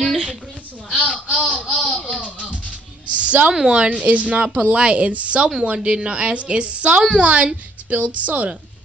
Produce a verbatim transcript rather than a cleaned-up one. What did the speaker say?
Oh, oh, oh, oh, oh. Someone is not polite, and someone did not ask, and someone spilled soda.